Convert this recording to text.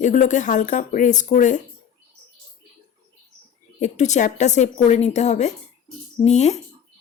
এগুলোকে হালকা প্রেস করে একটু চ্যাপটা শেপ করে নিতে হবে। নিয়ে।